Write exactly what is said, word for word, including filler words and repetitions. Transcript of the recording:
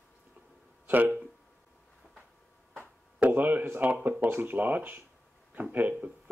So, although his output wasn't large compared with